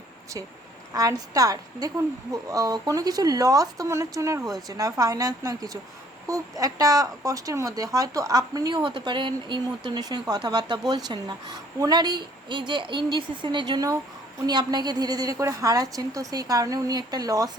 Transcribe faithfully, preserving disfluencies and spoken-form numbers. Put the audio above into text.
হচ্ছে। And star, দেখুন, কোনো কিছু লস তো মনে হচ্ছে ওনার হয়েছে, না ফাইন্যান্স না কিছু, খুব একটা কষ্টের মধ্যে। হয়তো আপনিও হতে পারেন এই মুহূর্তে ওনার সঙ্গে কথাবার্তা বলছেন না, ওনারই এই যে ইনডিসিশনের জন্য উনি আপনাকে ধীরে ধীরে করে হারাচ্ছেন, তো সেই কারণে উনি একটা লস।